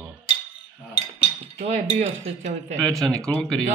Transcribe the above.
To je bio specijalitet. Pečeni krumpir i